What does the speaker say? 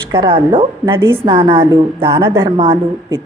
పుష్కరాల్లో నదీ స్నానాలు, దాన ధర్మాలు,